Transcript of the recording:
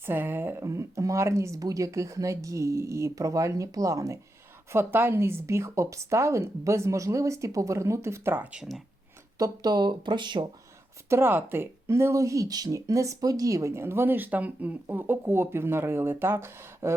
Це марність будь-яких надій і провальні плани, фатальний збіг обставин без можливості повернути втрачене. Тобто, про що? Втрати нелогічні, несподівані. Вони ж там окопів нарили, так?